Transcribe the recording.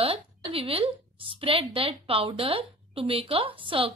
We will spread that powder to make a circle.